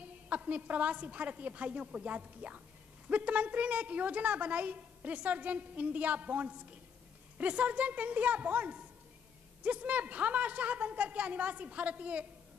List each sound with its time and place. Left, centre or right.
0.0 s a woman's voice: right